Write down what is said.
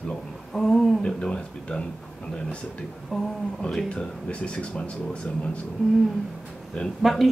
Lock. Oh. That one has to be done under anesthetic. Or Oh, okay. later, let's say 6 months old or 7 months old. Then But